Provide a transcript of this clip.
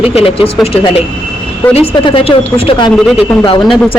केल्याचे स्पष्ट झाले. पोलीस पथकाच्या उत्कृष्ट कामगिरीत एकूण 52 दुचाकी.